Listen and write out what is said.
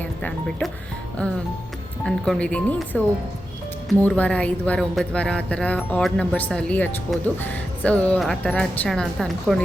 ಅಂತ ಅಂದ್ಬಿಟ್ಟು ಅಂದ್ಕೊಂಡಿದ್ದೀನಿ. ಸೊ 3 ವಾರ, 5 ವಾರ, 9 ವಾರ ಆ ಥರ ಆಡ್ ನಂಬರ್ಸಲ್ಲಿ ಹಚ್ಬೋದು. ಸೊ ಆ ಥರ ಹಚ್ಚೋಣ ಅಂತ ಅಂದ್ಕೊಂಡಿದ್ದೀನಿ.